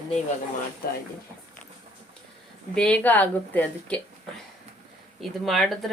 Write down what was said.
ಇವಾಗ ಮಾಡ್ತಾ ಇದ್ದೀನಿ, ಬೇಗ ಆಗುತ್ತೆ. ಅದಕ್ಕೆ ಇದು ಮಾಡಿದ್ರೆ.